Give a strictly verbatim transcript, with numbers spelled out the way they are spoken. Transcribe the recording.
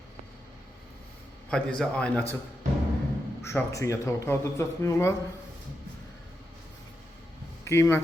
Podyezə ayna açıb uşaq üçün yataq otağı da düzəltmək olar. Qiyməti.